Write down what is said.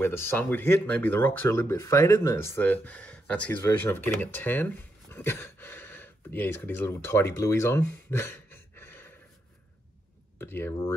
Where the sun would hit, maybe the rocks are a little bit faded, and that's his version of getting a tan. But yeah, he's got his little tidy blueies on. But yeah,